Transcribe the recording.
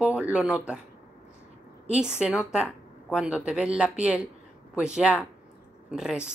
Lo nota. Y se nota cuando te ves la piel, pues ya.